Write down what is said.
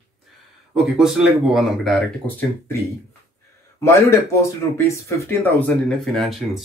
Okay, ക്വസ്റ്റ്യനിലേക്ക് പോകാം നമുക്ക് direct. Question 3. Manu deposit ₹15,000 in a financial.